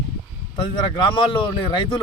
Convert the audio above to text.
తదితర గ్రామాల్లోని రైతులు.